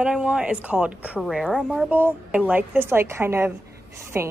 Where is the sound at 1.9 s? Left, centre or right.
Right.